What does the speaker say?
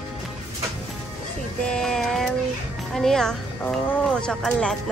สีแดง อันนี้เหรอ โอ้ ช็อกโกแลต